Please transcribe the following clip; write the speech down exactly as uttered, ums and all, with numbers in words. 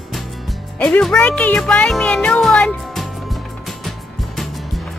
If you break it, you're buying me a new one.